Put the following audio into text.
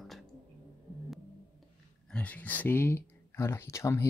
And as you can see, our lucky charm here.